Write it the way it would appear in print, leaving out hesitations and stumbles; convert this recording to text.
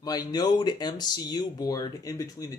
My NodeMCU board in between the